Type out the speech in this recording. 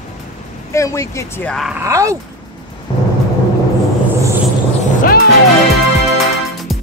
And we get you out.